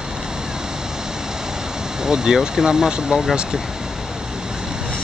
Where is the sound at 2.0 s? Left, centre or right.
Right.